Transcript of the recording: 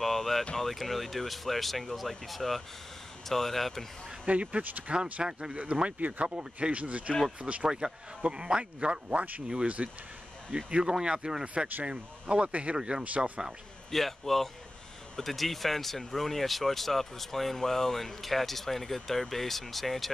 All that. All they can really do is flare singles like you saw. That's all that happened. Now, you pitched to contact. There might be a couple of occasions that you look for the strikeout, but my gut watching you is that you're going out there in effect saying, I'll let the hitter get himself out. Yeah, well, with the defense and Rooney at shortstop who's playing well and Katzy's playing a good third base and Sanchez.